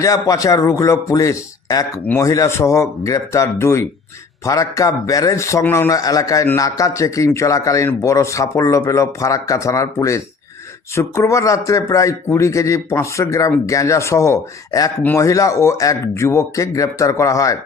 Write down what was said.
গাঁজা পাচার রুখল পুলিশ, এক মহিলা সহ গ্রেপ্তার দুই। ফারাক্কা ব্যারেজ সংলগ্ন এলাকায় নাকা চেকিং চলাকালীন বড় সাফল্য পেল ফারাক্কা থানার পুলিশ। শুক্রবার রাত্রে প্রায় 20 কেজি 500 গ্রাম গাঁজা সহ এক মহিলা ও এক যুবককে গ্রেপ্তার করা হয়।